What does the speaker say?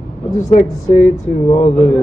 I'd just like to say to all the